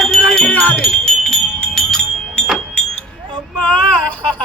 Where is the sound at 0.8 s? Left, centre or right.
Centre.